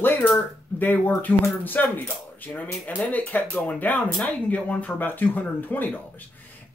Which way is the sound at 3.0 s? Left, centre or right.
Left.